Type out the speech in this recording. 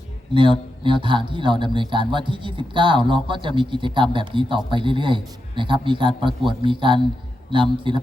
แนวทางที่เราดำเนินการวันที่ 29 เราก็จะมีกิจกรรมแบบนี้ต่อไปเรื่อยๆนะครับ มีการประกวดมีการนำศิล